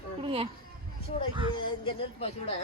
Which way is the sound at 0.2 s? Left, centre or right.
Centre.